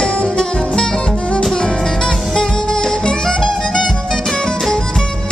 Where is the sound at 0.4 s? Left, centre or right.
Left.